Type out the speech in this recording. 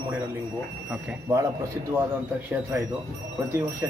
ಮೂಡಿರೋ ಲಿಂಗು. ಬಹಳ ಪ್ರಸಿದ್ಧವಾದಂಥ ಕ್ಷೇತ್ರ ಇದು. ಪ್ರತಿ ವರ್ಷ.